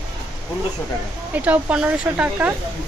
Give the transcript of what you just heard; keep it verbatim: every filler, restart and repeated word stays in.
পনেরোশো টাকা। এটাও পনেরোশো টাকা।